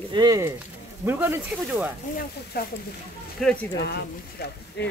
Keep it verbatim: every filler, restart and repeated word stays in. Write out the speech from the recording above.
예. 물건은 최고 좋아. 청양고추하고 무치. 그렇지, 그렇지. 아, 무치라고. 예.